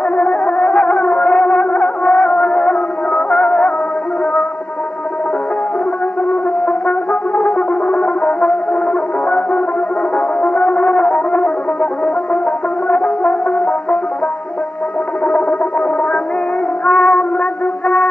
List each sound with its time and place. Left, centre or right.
0.5 s music: centre
3.1 s music: centre
6.6 s brass instrument: left
10.1 s music: left
12.8 s brass instrument: left
16.8 s music: left